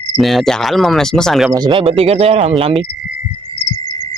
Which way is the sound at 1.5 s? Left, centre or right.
Centre.